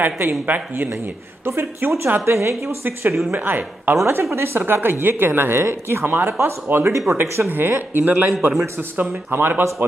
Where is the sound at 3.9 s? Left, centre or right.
Right.